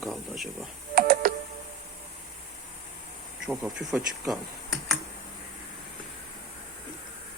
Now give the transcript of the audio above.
Kaldı acaba? Çok hafif açık kaldı.